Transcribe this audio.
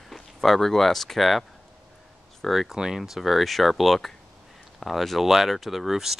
Fiberglass cap. It's very clean. It's a very sharp look. There's a ladder to the roof.